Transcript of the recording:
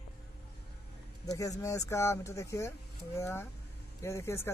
देखिए इसमें इसका मीटर देखिए हो गया, ये देखिए इसका।